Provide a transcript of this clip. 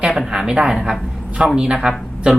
ก้ปัญหาไม่ได้นะครับ ช่องนี้นะครับจะ